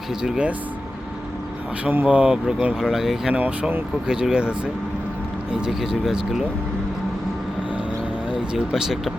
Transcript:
খেজুর গাছ অসম্ভব রকমের ভালো লাগে। এখানে অসংখ্য খেজুর গাছ আছে। এই যে খেজুর গাছগুলো, এই যে ওই পাশে একটা।